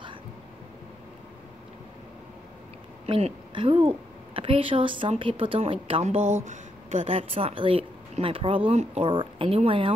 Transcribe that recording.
I mean, I'm pretty sure some people don't like Gumball, but that's not really my problem or anyone